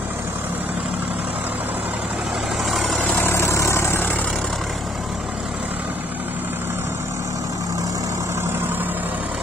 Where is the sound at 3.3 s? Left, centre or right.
Left.